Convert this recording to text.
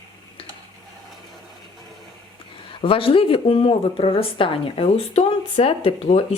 Важливі умови проростання еустом – це тепло і